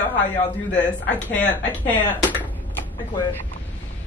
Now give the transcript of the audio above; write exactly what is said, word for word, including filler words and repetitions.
How y'all do this. I can't, I can't. I quit.